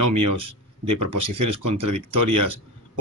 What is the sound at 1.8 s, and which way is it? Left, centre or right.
Speech, right.